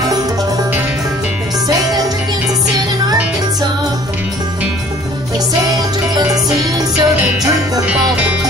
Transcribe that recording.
They say that drinking's a sin in Arkansas. They say that drinking's a sin, so they drink up all they can.